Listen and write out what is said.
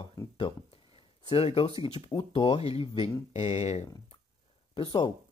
Então, seria legal o seguinte, tipo, o Thor, ele vem, pessoal,